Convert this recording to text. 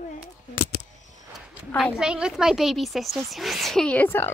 I'm playing with my baby sister. She was 2 years old.